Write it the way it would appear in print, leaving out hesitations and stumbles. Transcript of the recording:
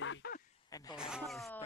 And Oh.